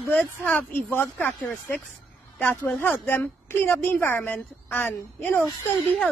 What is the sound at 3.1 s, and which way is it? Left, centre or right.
A woman's voice, left.